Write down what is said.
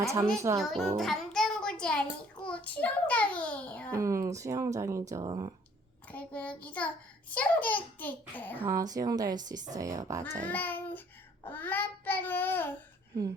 잠수하고. 여긴 잠든 곳이 아니고 수영장이에요. 수영장이죠. 그리고 여기서 수영장도 있어요. 아, 수영도 할 수 있어요. 맞아요. 엄마 아빠는.